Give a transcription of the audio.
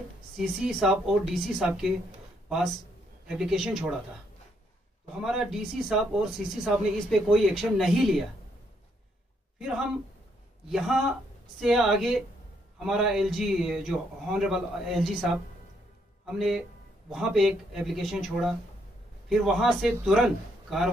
CC साहब और DC साहब के पास एप्लीकेशन छोड़ा था, तो हमारा डीसी साहब और सीसी साहब ने इस पे कोई एक्शन नहीं लिया। फिर हम यहाँ से आगे हमारा एलजी, जो ऑनरेबल एलजी साहब, हमने वहाँ पे एक एप्लीकेशन छोड़ा। फिर वहाँ से तुरंत